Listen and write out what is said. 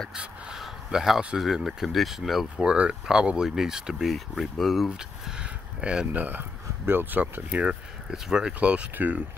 The house is in the condition of where it probably needs to be removed and build something here. It's very close to